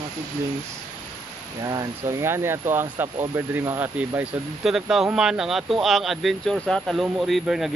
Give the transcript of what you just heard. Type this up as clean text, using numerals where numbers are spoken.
Mga seedlings. Yan. So ingani ato ang stopover diri, mga katibay. So dito nagtahuman ang ato ang adventure sa Talomo River nga.